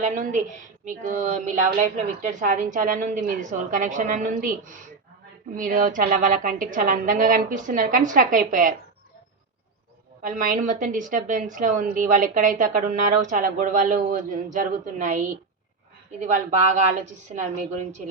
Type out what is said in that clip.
ఉంది మీకు, మీ లవ్ లైఫ్లో విక్టరీ సాధించాలని ఉంది, మీది సోల్ కనెక్షన్ అని ఉంది. మీరు చాలా వాళ్ళ కంటికి చాలా అందంగా కనిపిస్తున్నారు, కానీ స్ట్రక్ అయిపోయారు. వాళ్ళ మైండ్ మొత్తం డిస్టర్బెన్స్లో ఉంది. వాళ్ళు ఎక్కడైతే అక్కడ ఉన్నారో చాలా గొడవలు జరుగుతున్నాయి. ఇది వాళ్ళు బాగా ఆలోచిస్తున్నారు మీ గురించి.